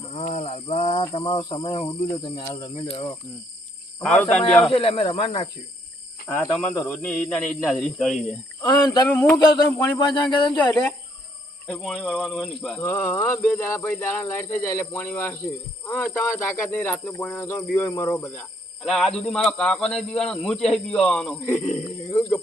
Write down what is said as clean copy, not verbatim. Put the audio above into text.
હા લાલબા, તમારો સમય ઉડી લો, તમે હાલ રમી લો હવે. અમારો સમય સારું તાન આવશે એટલે અમે રમાડ નાખશું. હા, તમને તો રોજની ઈદના ને ઈદના જ રીત ચડી છે. અને તમે હું કહો, તમે પાણી પાંચ જણા કહેતા છો એટલે? એ પાણી વળવાનું હોય ને બા. હા, 2 દાડા પછી દાડા લાઈટ થઈ જાય એટલે પાણી વાળશે. હા, તમારે તાકાત નહીં રાતનું પાણી, તો બીઓય મરો બધા. એટલે આજ સુધી મારો કાકો નહીં બીવાનો, હું ચે બીવાનો?